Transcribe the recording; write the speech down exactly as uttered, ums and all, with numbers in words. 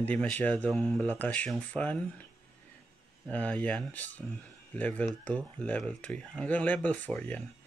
Hindi masyadong malakas yung fan. Uh, yan. Level two, level three, hanggang level four yan.